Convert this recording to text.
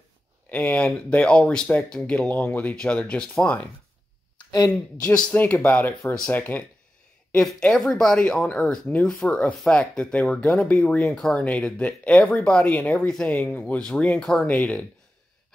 And they all respect and get along with each other just fine. And just think about it for a second. If everybody on Earth knew for a fact that they were going to be reincarnated, that everybody and everything was reincarnated,